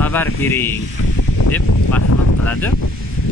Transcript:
Xabar bering deb marhamat qiladi.